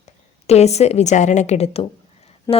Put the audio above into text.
Case വിചാരണക്കെടുത്തു.